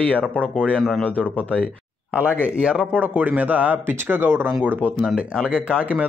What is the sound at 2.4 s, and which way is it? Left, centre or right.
Speech, centre.